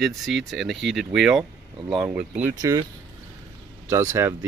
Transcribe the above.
Heated seats and the heated wheel, along with Bluetooth. Does have